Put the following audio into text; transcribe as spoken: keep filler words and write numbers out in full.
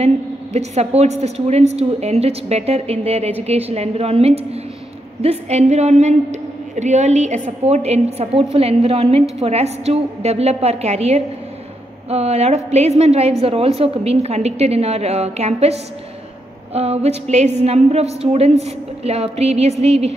Which supports the students to enrich better in their educational environment. This environment really a support and supportful environment for us to develop our career. Uh, a lot of placement drives are also being conducted in our uh, campus, uh, which places number of students. Uh, previously we